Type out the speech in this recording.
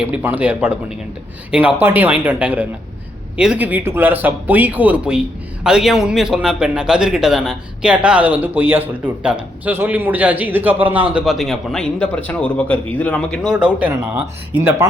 எப்படி பணத்தை ஏற்பாடு பண்ணீங்கன்ட்டு. எங்கள் அப்பாட்டையே வாங்கிட்டு வந்துட்டாங்கிறாங்க. எதுக்கு வீட்டுக்குள்ளார பொய்க்கு ஒரு பொய்? அதுக்கு ஏன் உண்மையை சொன்னா இப்போ என்ன? கதிர்கிட்ட தானே கேட்டால் அதை வந்து பொய்யா சொல்லிட்டு விட்டாங்க. ஸோ சொல்லி முடிஞ்சாச்சு. இதுக்கப்புறம் தான் வந்து பார்த்தீங்க அப்படின்னா இந்த பிரச்சனை ஒரு பக்கம் இருக்குது. இதில் நமக்கு இன்னொரு டவுட் என்னென்னா, இந்த பணம்